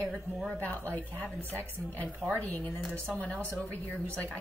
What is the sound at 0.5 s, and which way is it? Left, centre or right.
A woman's voice, left.